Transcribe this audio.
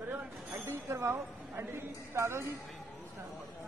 Aunty करवाओ, aunty बता दो जी।